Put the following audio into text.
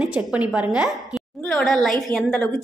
Check பண்ணி பாருங்கள். உங்களோட லைஃப் எந்த அளவுக்கு.